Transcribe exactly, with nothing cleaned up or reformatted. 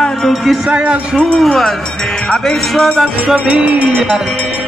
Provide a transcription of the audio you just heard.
Que sai às ruas, abençoando as famílias.